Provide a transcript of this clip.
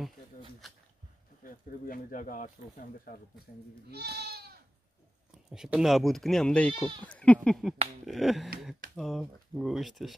بھی ہمیں جاگہ آس روکیں، ہم شر روکیں سنگی بھی۔ اچھا، پر نابود کنی ہم دے کو۔ ہاں، گوشتش۔